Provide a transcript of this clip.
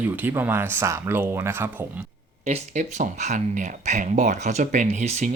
อยู่ที่ประมาณ 3 โลนะครับผม SF 2000 เนี่ย แผงบอร์ดเขาจะเป็น Heatsink.